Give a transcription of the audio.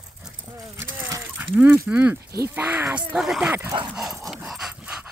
Mm-hmm. He fast. Look at that.